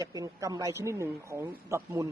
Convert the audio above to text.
จะเป็นกำไลชนิดหนึ่งของดอร์ทมุนด์